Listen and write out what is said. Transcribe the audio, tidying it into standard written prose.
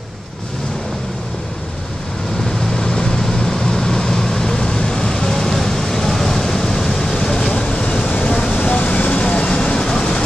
(no speech)